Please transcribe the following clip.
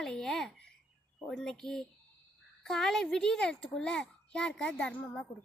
இன்னைக்கு காலை விடியறதுக்குள்ள யாருக்காவது தர்மமாக கொடுக்கும்.